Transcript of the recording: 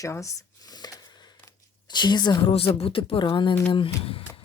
Час. Чи є загроза бути пораненим?